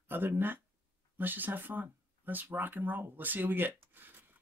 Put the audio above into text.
Other than that, let's just have fun. Let's rock and roll. Let's see what we get.